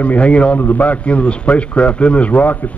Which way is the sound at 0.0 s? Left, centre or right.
Left.